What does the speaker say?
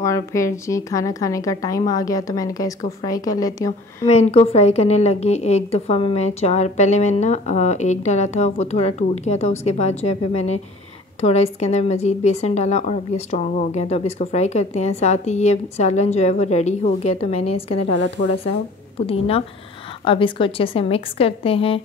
और फिर जी खाना खाने का टाइम आ गया, तो मैंने कहा इसको फ्राई कर लेती हूँ। मैं इनको फ्राई करने लगी। एक दफ़ा में मैं चार, पहले मैंने ना एक डाला था, वो थोड़ा टूट गया था। उसके बाद जो है फिर मैंने थोड़ा इसके अंदर मज़ीद बेसन डाला और अब ये स्ट्रॉन्ग हो गया। तो अब इसको फ्राई करते हैं। साथ ही ये सालन जो है वो रेडी हो गया। तो मैंने इसके अंदर डाला थोड़ा सा पुदीना। अब इसको अच्छे से मिक्स करते हैं।